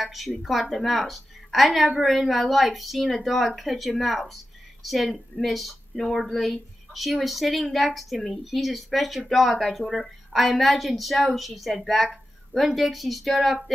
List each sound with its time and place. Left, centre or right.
0.0 s a woman's voice: centre